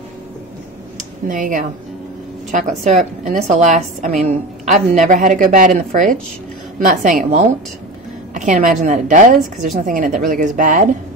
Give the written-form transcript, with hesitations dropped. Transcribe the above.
And there you go. Chocolate syrup. And this will last, I mean, I've never had it go bad in the fridge. I'm not saying it won't. I can't imagine that it does because there's nothing in it that really goes bad.